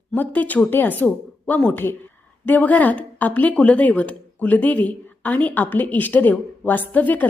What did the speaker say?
मग ते छोटे असो वा मोठे. देवघरात आपले कुलदैवत, कुलदेवी आणि आपले इष्टदेव वास्तव्य.